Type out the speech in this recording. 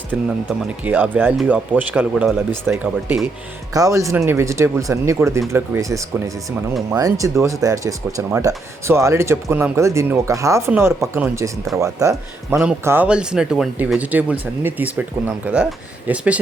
తిన్నంత మనకి ఆ వాల్యూ, ఆ పోషకాలు కూడా లభిస్తాయి. కాబట్టి కావలసినన్ని వెజిటేబుల్స్ అన్నీ కూడా దీంట్లోకి వేసేసుకునేసేసి మనము మంచి దోశ తయారు చేసుకోవచ్చు అనమాట. సో ఆల్రెడీ చెప్పుకున్నాం కదా, దీన్ని ఒక half an hour పక్కన ఉంచేసిన తర్వాత మనము కావలసినటువంటి వెజిటేబుల్స్ అన్నీ తీసి పెట్టుకున్నాం కదా. ఎస్పెషల్లీ.